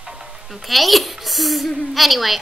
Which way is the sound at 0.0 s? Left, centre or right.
Centre.